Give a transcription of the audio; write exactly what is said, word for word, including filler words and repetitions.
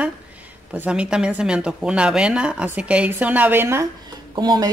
Pues a mí también se me antojó una avena, así que hice una avena como me